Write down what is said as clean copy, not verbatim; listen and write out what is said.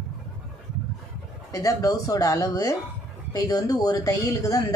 இதுதான் ப்ளவுஸோட அளவு. இப்போ இது வந்து ஒரு தையலுக்கு தான் இந்த